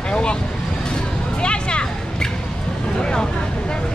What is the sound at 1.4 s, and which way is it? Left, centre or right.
Music, left.